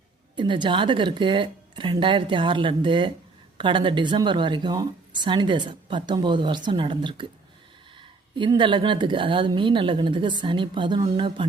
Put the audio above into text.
இந்த ஜாதகருக்கு 2006லேருந்து கடந்த டிசம்பர் வரைக்கும் சனி தசை 19 வருஷம் நடந்திருக்கு. இந்த லக்னத்துக்கு, அதாவது மீன லக்னத்துக்கு சனி 11,